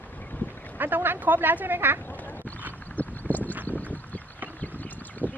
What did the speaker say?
อันตรงนั้นครบแล้วใช่ไหมคะ?